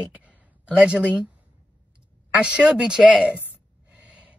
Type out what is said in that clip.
Allegedly. I should beat your ass.